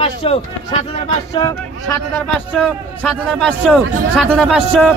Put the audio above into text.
500, 7500, 7500, 7500, 7500।